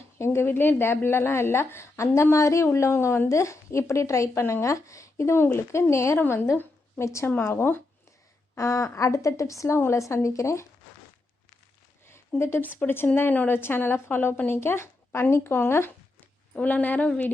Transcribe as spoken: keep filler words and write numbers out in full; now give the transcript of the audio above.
எங்கள் வீட்லேயும் டேபிளெல்லாம் இல்லை. அந்த மாதிரி உள்ளவங்க வந்து இப்படி ட்ரை பண்ணுங்கள். இது உங்களுக்கு நேரம் வந்து மிச்சமாகும். அடுத்த டிப்ஸில் உங்களை சந்திக்கிறேன். இந்த டிப்ஸ் பிடிச்சிருந்தா என்னோடய சேனலை ஃபாலோ பண்ணிக்க பண்ணிக்கோங்க. இவ்வளோ நேரம் வீடியோ.